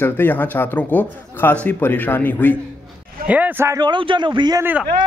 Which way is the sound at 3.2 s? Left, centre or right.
Centre.